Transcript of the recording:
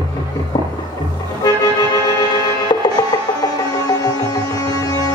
(no speech)